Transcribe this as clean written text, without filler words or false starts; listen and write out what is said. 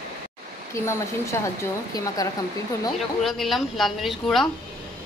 কিমা machine সাহায্য কিমা করা complete হলো। জিরা গুঁড়া দিলাম, লাল মরিচ গুঁড়া।